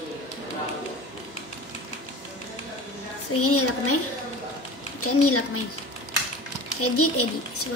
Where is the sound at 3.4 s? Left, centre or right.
Left.